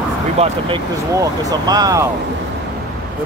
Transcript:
We about to make this walk. It's a mile.